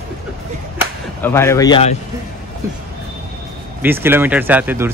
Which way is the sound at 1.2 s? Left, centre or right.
Centre.